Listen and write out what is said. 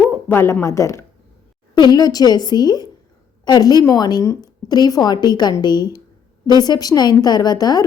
వాళ్ళ మదర్. పెళ్ళి వచ్చేసి ఎర్లీ మార్నింగ్ 3:40కి అండి. రిసెప్షన్ అయిన తర్వాత.